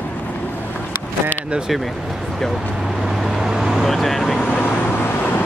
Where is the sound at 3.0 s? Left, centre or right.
Centre.